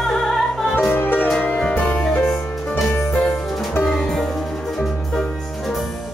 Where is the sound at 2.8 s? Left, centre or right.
Left.